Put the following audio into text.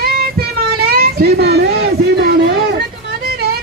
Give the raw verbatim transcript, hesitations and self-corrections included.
சீமானே, சீமானே, சீமானே. உனக்கு மது.